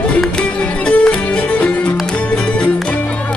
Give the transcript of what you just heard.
(no speech)